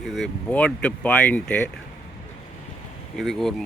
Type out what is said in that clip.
இது போட்டு பாயிண்ட்டு. இதுக்கு ஒரு.